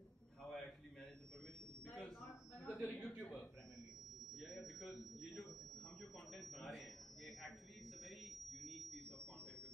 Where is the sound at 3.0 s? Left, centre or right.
Left.